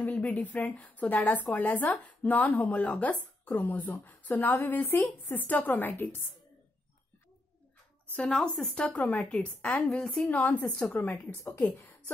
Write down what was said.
Will be different. So that is called as a non-homologous chromosome. So now we will see sister chromatids. So now sister chromatids and we'll see non-sister chromatids. Okay. So